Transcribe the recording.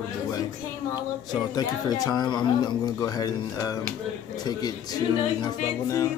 Way. So thank you for your time. I'm going to go ahead and take it to the next level now.